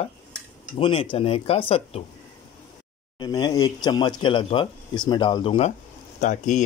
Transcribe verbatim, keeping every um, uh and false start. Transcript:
भुने चने का सत्तू। मैं एक चम्मच के लगभग इसमें डाल दूंगा ताकि।